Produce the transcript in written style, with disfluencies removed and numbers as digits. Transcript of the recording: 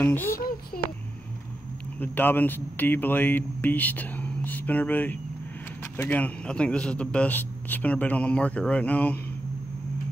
The Dobyns D-Blade Beast spinnerbait. Again, I think this is the best spinnerbait on the market right now.